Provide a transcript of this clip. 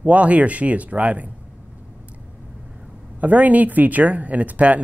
while he or she is driving. A very neat feature, and it's patented